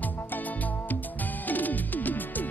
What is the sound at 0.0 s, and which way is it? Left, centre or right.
Music, left.